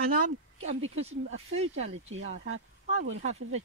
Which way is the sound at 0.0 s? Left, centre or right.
Right.